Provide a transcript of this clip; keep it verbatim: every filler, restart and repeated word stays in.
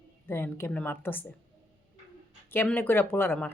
দেন কেমনে মারতাছে, কেমনে করে পোলারে মার।